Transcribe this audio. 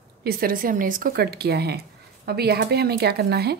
इस तरह से हमने इसको कट किया है। अभी यहाँ पे हमें क्या करना है,